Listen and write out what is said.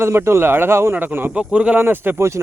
அது மட்டும் இல்லை, அழகாகவும் நடக்கணும். அப்போ குறுகலான ஸ்டெப் வச்சு.